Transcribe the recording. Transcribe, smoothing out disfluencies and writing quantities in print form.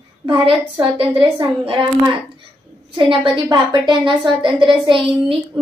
भारत स्वातंत्र्य संग्रामात सेनापती बापट यांना स्वातंत्र्य सैनिक.